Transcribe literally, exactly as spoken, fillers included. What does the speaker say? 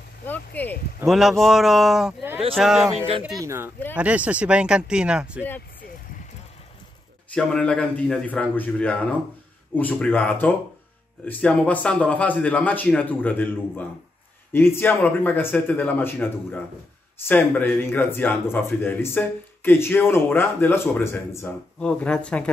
Ok. Buon lavoro. Ciao. Adesso Andiamo in cantina. Adesso si va in cantina. Sì. Grazie. Siamo nella cantina di Franco Cipriano, uso privato. Stiamo passando alla fase della macinatura dell'uva. Iniziamo la prima cassetta della macinatura, sempre ringraziando Fafridelis che ci onora della sua presenza. Oh, grazie anche.